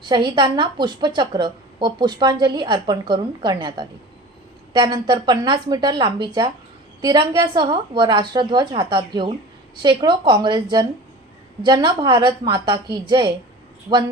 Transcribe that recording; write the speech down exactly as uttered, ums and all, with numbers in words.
शहीदांना पुष्पचक्र व पुष्पांजली अर्पण करून करण्यात आली. त्यानंतर पन्नास मीटर लांबीच्या तिरंग्यासह व राष्ट्रध्वज हातात घेऊन शेकडो काँग्रेस जन जन भारत माता की जय.